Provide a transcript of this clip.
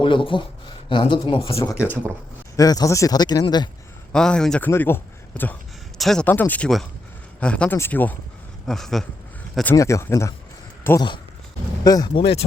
올려놓고 안전통로 가지러 갈게요. 창고로. 예, 5시 다 됐긴 했는데, 아, 이거 이제 그늘이고, 그죠? 차에서 땀 좀 식히고요. 아, 땀 좀 식히고, 정리할게요. 연장. 더. 예, 몸에.